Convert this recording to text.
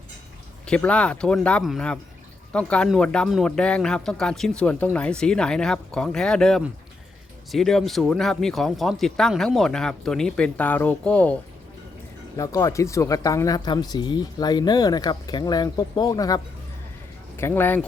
Kevlar โทนดำนะครับ ต้องการหนวดดำหนวดแดงนะครับ ต้องการชิ้นส่วนตรงไหนสีไหนนะครับ ของแท้เดิม สีเดิมศูนย์นะครับ มีของพร้อมติดตั้งทั้งหมดนะครับ ตัวนี้เป็นตาโลโก้ แล้วก็ชิ้นส่วนกระตังนะครับทำสี liner นะครับ แข็งแรงโป๊กๆนะครับ แข็งแรง